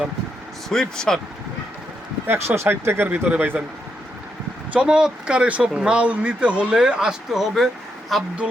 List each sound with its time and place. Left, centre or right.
0.7 s speech: centre
2.2 s speech: right
4.7 s speech: centre